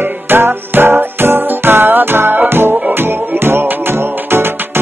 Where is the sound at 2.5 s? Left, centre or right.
Right.